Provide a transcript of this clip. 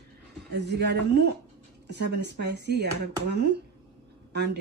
እዚህ ጋር ደግሞ seven spicy የአረብ ቅመሙ አንድ።